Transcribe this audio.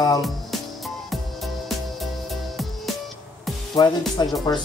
Well, I think it's like the first